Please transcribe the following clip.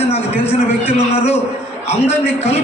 నాకు తెలిసిన వ్యక్తులు ఉన్నారు. అందరినీ.